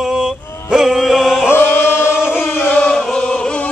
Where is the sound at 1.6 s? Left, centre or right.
Left.